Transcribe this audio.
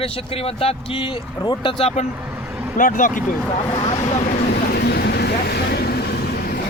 शेतकरी म्हणतात की रोड टच आपण प्लॉट दाखवतोय, तर आपण आज सुद्धा बघू शकता. या ठिकाणी.